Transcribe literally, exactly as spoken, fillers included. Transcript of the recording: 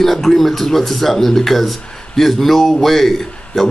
In agreement is what is happening, because there's no way that